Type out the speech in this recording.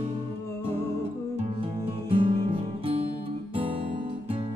Over me.